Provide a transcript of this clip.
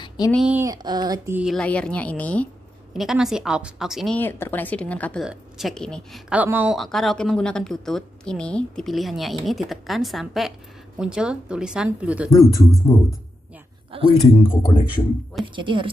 Ini di layarnya ini kan masih aux. Aux ini terkoneksi dengan kabel jack ini. Kalau mau karaoke menggunakan Bluetooth, ini di pilihannya ini ditekan sampai muncul tulisan Bluetooth. Bluetooth mode. Ya, kalau waiting for connection. Jadi harus.